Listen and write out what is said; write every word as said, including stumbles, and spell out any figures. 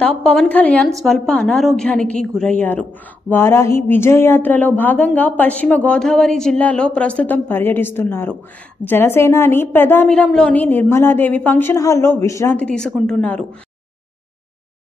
పవన్ కళ్యాణ్ స్వల్ప అనారోగ్యానికి గురయ్యారు. వారాహి విజయయాత్రలో భాగంగా పశ్చిమ గోదావరి జిల్లాలో ప్రస్తుతం పర్యటిస్తున్నారు. జనసేనాని పెదామిరంలోని నిర్మలాదేవి ఫంక్షన్ హాల్లో విశ్రాంతి తీసుకుంటున్నారు.